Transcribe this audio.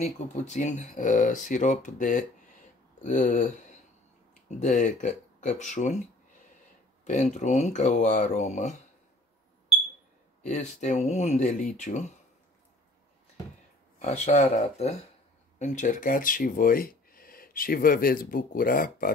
Cu puțin sirop de căpșuni pentru încă o aromă. Este un deliciu. Așa arată. Încercați și voi și vă veți bucura.